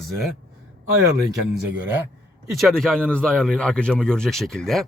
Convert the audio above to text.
Ayarlayın kendinize göre. İçerideki aynanızı da ayarlayın arka camı görecek şekilde.